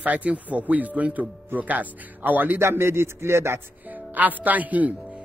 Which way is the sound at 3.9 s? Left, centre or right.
Right.